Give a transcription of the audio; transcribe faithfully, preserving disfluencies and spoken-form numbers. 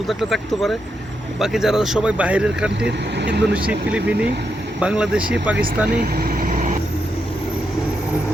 থাকলে থাকতে পারে, বাকি যারা সবাই বাইরের কান্ট্রির, ইন্দোনেশি, ফিলিপিনি, বাংলাদেশি, পাকিস্তানি।